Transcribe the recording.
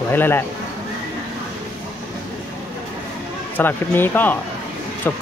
วยเลยแหละ สำหรับคลิปนี้ก็ จบ